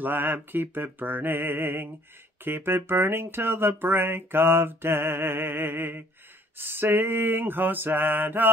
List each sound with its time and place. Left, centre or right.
0.0 s speech: right